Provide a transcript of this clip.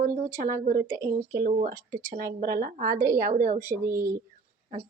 ಚೆನ್ನಾಗಿ ಬರುತ್ತೆ, ಇನ್ನು ಕೆಲವು ಅಷ್ಟು ಚೆನ್ನಾಗಿ ಬರೋಲ್ಲ. ಆದರೆ ಯಾವುದೇ ಔಷಧಿ.